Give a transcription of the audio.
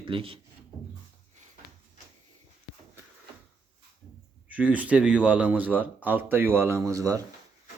Şu üstte bir yuvalığımız var. Altta yuvalığımız var.